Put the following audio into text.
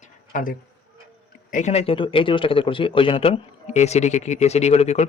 আর দেখ, এইখানে যেহেতু এই ত্রিভুজটার ক্ষেত্রে করেছি, ওই জন্য তোর এসিডিকে কি, এসিডি গুলো কি করবে?